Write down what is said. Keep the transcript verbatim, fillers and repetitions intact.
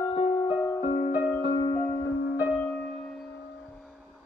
(no speech)